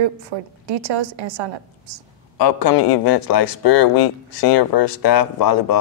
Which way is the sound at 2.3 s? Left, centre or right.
Left.